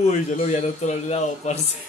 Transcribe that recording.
Uy, yo lo vi al otro lado, parce.